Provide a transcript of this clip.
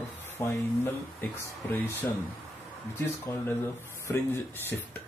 Final expression, which is called as a fringe shift.